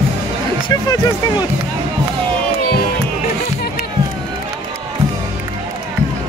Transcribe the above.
Ce face asta, mă?